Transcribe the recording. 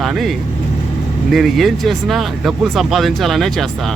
కానీ నేను ఏం చేసినా డబ్బులు సంపాదించాలనే చేస్తా.